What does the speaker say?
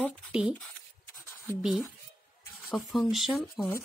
Of t be a function of.